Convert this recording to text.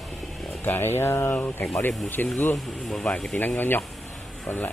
Cái cảnh báo điểm mù trên gương, một vài cái tính năng nho nhỏ. Còn lại.